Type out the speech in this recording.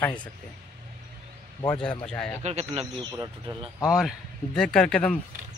नहीं सकते, बहुत ज़्यादा मज़ा आया। एकर कितना व्यू पूरा टोटल? और देख करके एकदम।